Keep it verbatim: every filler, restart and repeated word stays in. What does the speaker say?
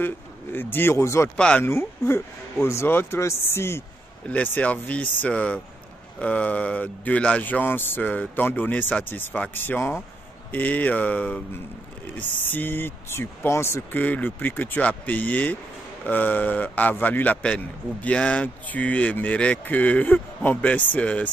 Dire aux autres, pas à nous, aux autres, si les services euh, de l'agence t'ont donné satisfaction et euh, si tu penses que le prix que tu as payé euh, a valu la peine ou bien tu aimerais que on baisse.